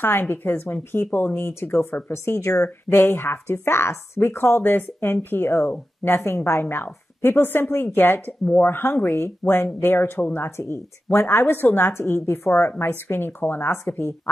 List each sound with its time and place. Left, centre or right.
0.0 s speech: left
2.3 s speech: left
2.9 s speech: left